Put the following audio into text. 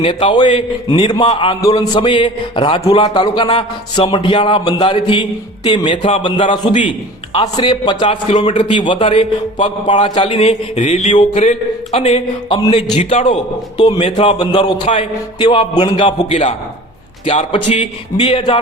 નેતાઓએ નિરમા આંદોલન સમયે રાજુલા તાલુકાના સમઢિયાળા બંધારેથી તે મેથળા બંધારા સુધી આશરે 50 કિલોમીટરથી વધારે પગપાળા ચાલીને રેલીઓ કરેલ અને અમને જીતાડો તો મેથળા બંધારો થાય તેવા બણગા ફૂકેલા. ત્યાર પછી 2000.